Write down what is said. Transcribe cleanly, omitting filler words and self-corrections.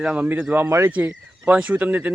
Mummy તો જોવા મળે છે, પણ શું તમને?